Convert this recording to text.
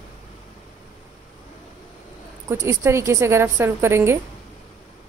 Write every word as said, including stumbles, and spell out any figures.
कुछ इस तरीके से अगर आप सर्व करेंगे।